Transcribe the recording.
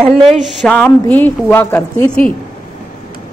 पहले शाम भी हुआ करती थी।